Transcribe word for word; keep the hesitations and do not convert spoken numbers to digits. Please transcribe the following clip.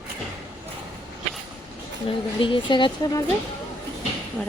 এবার গাড়ি এসে গেছে আমাদের। এবার।